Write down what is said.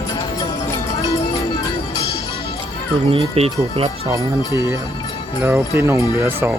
ลูกนี้ตีถูกรับ2ทันทีครับแล้วพี่หนุ่มเหลือ2